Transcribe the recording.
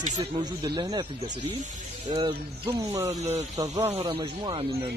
المؤسسات موجودة لهنا في القصرين. ضم التظاهرة مجموعة من.